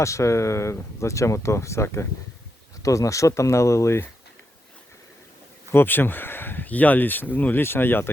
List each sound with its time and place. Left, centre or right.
0.0 s speech: left
5.7 s speech: left